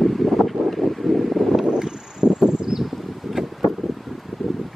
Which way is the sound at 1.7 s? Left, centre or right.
Right.